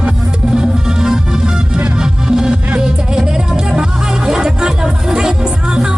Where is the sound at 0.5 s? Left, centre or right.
Centre.